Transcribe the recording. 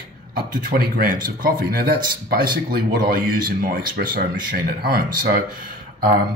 Up to 20 grams of coffee. Now that's basically what I use in my espresso machine at home. So